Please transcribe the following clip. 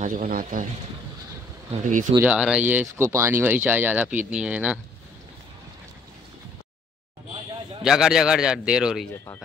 आज बनाता है। और ईसू जा रही है, इसको पानी वाली चाय ज़्यादा पीनी है ना। जा घर जा, घर जा, देर हो रही है। पाका।